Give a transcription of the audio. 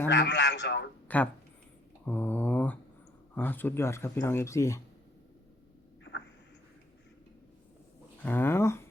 สามล่างสอง ครับ โอ้ อ๋อ สุดยอดครับพี่น้อง FC เอา